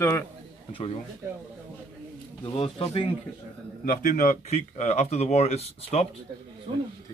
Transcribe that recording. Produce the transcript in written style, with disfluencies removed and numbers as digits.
Entschuldigung. The war stopping. Nachdem der Krieg, after the war is stopped.